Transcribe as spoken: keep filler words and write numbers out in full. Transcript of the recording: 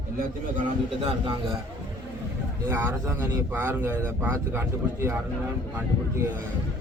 எல்லாத்தையுமே கலந்துக்கிட்டு தான் இருக்காங்க. இது அரசாங்கம் நீங்கள் பாருங்கள், இதை பார்த்து கண்டுபிடிச்சி யாருன்னு கண்டுபிடிச்சி.